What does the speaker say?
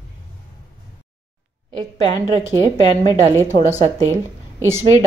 एक पैन रखिए, पैन में डालिए थोड़ा सा तेल। इसमें।